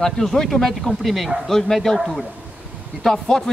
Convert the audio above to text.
Ela tem uns 8 metros de comprimento, 2 metros de altura. Então a foto